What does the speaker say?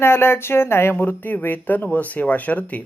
न्यायालयाचे न्यायमूर्ती वेतन व सेवा शर्ती.